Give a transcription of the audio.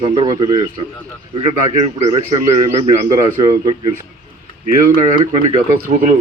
సందర్భం తెలియజేస్తాను. ఎందుకంటే నాకేమి ఇప్పుడు ఎలక్షన్లో వెళ్ళి మీ అందరి ఆశీర్వాదంతో గెలిచిన ఏదైనా కానీ కొన్ని గత స్మృతులు.